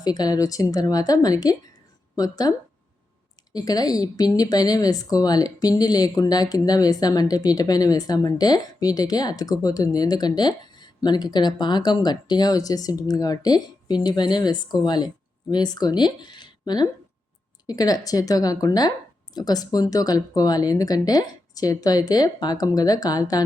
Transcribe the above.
Colour వచ్చిన తర్వాత మనకి మొత్తం ఇక్కడ ఈ పిండి పైనే వేసుకోవాలి. పిండి లేకుండా కింద వేసామంటే, పీట పైన వేసామంటే పీటకే అతుకుపోతుంది. ఎందుకంటే మనకి ఇక్కడ పాకం గట్టిగా వచ్చేస్తుంటుంది కాబట్టి పిండి పైనే వేసుకోవాలి. వేసుకొని మనం ఇక్కడ చేత్తో కాకుండా ఒక స్పూన్తో కలుపుకోవాలి. ఎందుకంటే చేత్తో అయితే పాకం కదా కాలుతా.